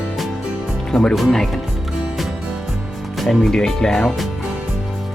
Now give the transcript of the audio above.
เรามาดูข้างในกัน ใช้มือเดียวอีกแล้ว